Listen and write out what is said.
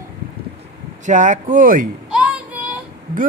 চা কই?